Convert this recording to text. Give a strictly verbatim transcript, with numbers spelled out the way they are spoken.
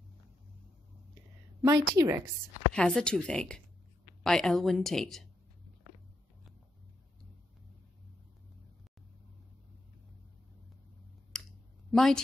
My T-Rex Has a Toothache by Elwyn Tate. My